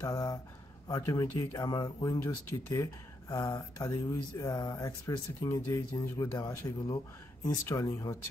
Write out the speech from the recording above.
তারা অটোমেটিক আমার উইন্ডোজটিতে তাদের এক্সপ্রেস সেটিংয়ে যেই জিনিসগুলো দেওয়া সেগুলো ইনস্টলিং হচ্ছে।